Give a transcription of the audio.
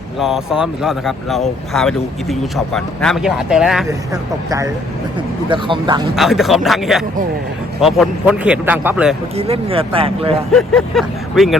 รอซ้อมอีกรอบนะครับ เราพาไปดู ECU Shop ก่อนนะเมื่อกี้หาเจอแล้วนะ ตกใจอินเตอร์คอมดัง เอาแต่คอมดังเนี่ย โอ้โห พอพ้นเขตดังปั๊บเลย เมื่อกี้เล่นเหงื่อแตกเลยอะ วิ่งกัน